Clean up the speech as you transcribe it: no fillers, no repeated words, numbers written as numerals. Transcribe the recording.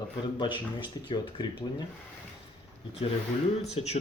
Передбачені ось такі от кріплення, які регулюються.